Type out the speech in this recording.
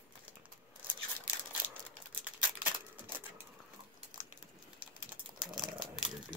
You're